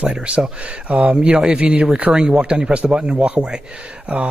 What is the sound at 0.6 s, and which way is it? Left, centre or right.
A man's voice, right.